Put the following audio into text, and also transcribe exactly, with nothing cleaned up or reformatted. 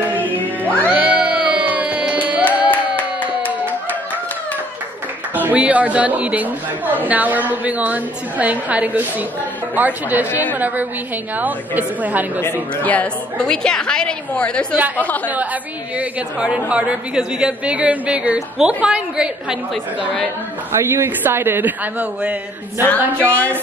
Yay! We are done eating. Now we're moving on to playing hide and go seek. Our tradition whenever we hang out is to play hide and go seek. Yes, but we can't hide anymore. They're so small. yeah, No, every year it gets harder and harder because we get bigger and bigger. We'll find great hiding places though, right? Are you excited? I'm a win. No backyard.